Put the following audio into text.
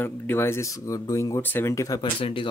Device is doing good. 75% is